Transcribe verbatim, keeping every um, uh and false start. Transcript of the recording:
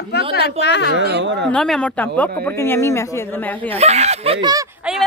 No, tampoco. No, mi amor, tampoco, porque ni a mí me hacía, me hacía así. Ey.